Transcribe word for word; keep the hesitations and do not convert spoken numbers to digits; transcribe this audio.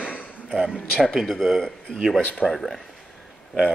um, tap into the U S program.